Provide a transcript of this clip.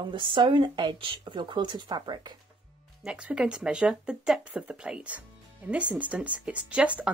Along the sewn edge of your quilted fabric. Next, we're going to measure the depth of the plate. In this instance, it's just